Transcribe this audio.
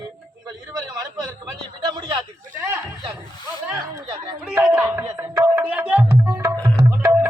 உங்கள் இருவரையும் அனுப்புவதற்கு வழி விட முடியாது. முடியாது. முடியாது. முடியாது. முடியாது.